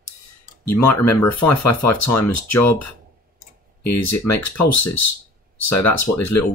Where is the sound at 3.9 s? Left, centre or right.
Left.